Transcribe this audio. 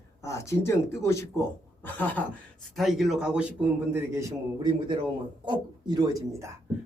진정 뜨고 싶고 스타의 길로 가고 싶은 분들이 계시면 우리 무대로 오면 꼭 이루어집니다.